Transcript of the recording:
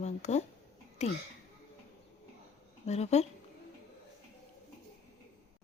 क्रमांक 3, बरोबर.